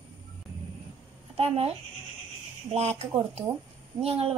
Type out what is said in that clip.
അപ്പം നമ്മൾ ബ്ലാക്ക് കൊടുത്തു. ഇനി ഞങ്ങൾ